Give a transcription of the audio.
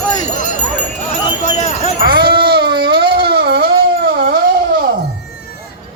ఆ.